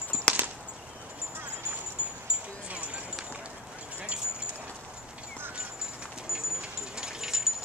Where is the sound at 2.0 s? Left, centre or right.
Right.